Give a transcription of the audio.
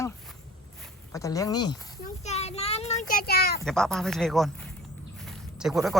ป้าจะเลี้ยงนี่ น้องจะน้ำน้องจะจับ เดี๋ยวป้าพาไปใส่ก่อน ใส่ขวดไว้ก่อน.